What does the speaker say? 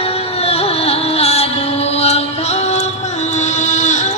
ดวงดอกไม้